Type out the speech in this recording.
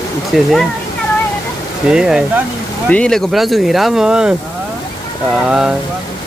Sí, sí. Sí, sí, le compraron su jirafa. Ah.